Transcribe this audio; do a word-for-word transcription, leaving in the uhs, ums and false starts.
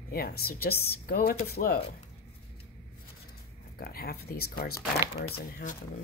Yeah, so just go with the flow. I've got half of these cards backwards and half of them